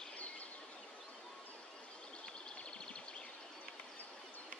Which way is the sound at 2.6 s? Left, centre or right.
Left.